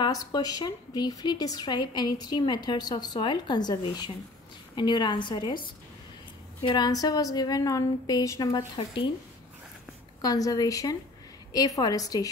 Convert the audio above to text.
Last question, briefly describe any three methods of soil conservation. And your answer is, your answer was given on page number 13, conservation, afforestation.